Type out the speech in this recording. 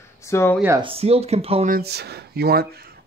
So yeah, sealed components. You want